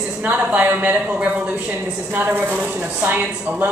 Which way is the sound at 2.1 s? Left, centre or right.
Right.